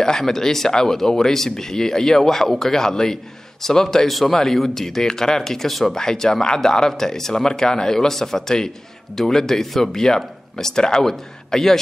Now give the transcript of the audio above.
Axmed Ciise Cawad oo waraysi bixiyey ayaa waxa uu kaga hadlay sababta ay Soomaaliya u diiday qaraarkii ka soo baxay Jaamacadda Carabta, islamarkaana ay ula safatay dowladda Itoobiya. Master Cawad ayaa.